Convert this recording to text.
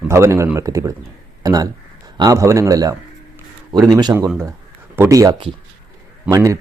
ഭവനങ്ങൾ നമ്മൾ കെട്ടിപ്പടുക്കുന്നു. എന്നാൽ ആ ഭവനങ്ങളെല്ലാം ഒരു നിമിഷം കൊണ്ട് പൊടിയാക്കി മണ്ണിൽ.